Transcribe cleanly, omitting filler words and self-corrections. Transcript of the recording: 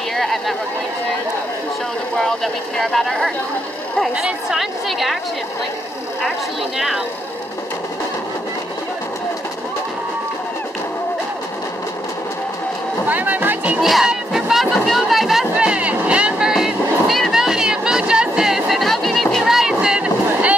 Here, and that we're going to show the world that we care about our earth. Nice. And it's time to take action, like actually now. Why am I marching today? For fossil fuel divestment and for sustainability and food justice and LGBT rights and